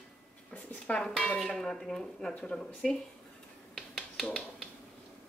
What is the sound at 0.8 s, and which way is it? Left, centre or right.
Speech, centre.